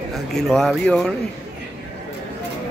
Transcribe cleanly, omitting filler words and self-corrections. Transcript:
Aquí los aviones.